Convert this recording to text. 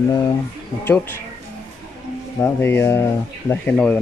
Một chút. Đó thì đây cái nồi.